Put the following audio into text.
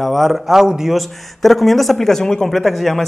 Grabar audios. Te recomiendo esta aplicación muy completa que se llama